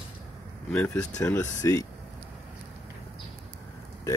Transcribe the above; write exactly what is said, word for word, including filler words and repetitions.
Memphis, Tennessee.